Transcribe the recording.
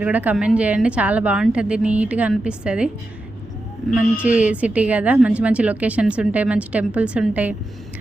కూడా కమెంట్ చేయండి. చాలా బాగుంటుంది, నీట్గా అనిపిస్తుంది. మంచి సిటీ కదా, మంచి మంచి లొకేషన్స్ ఉంటాయి, మంచి టెంపుల్స్ ఉంటాయి.